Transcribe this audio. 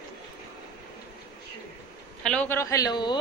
Hello करो, hello.